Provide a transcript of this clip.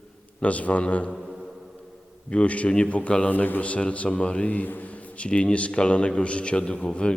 Nazwane miłością niepokalanego serca Maryi, czyli jej nieskalanego życia duchowego.